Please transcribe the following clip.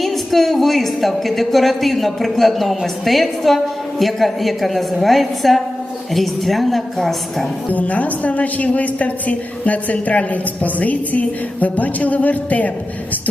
Української виставки декоративно-прикладного мистецтва, яка називається «Різдвяна казка». У нас на нашій виставці, на центральній експозиції, ви бачили вертеп.